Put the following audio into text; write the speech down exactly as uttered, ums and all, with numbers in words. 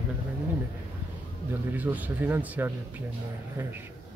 Meglio di me, delle risorse finanziarie del P N R R.